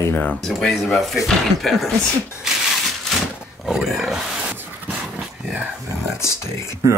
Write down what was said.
You know. It weighs about 15 pounds. Oh, yeah. Yeah, then that's steak.